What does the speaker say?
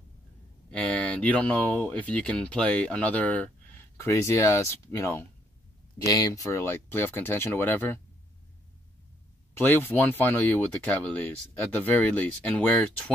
and you don't know if you can play another crazy ass, you know, game for like playoff contention or whatever, play one final year with the Cavaliers at the very least and wear